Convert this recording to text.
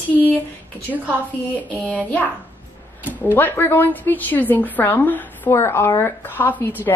Tea, get you a coffee, and yeah. What we're going to be choosing from for our coffee today.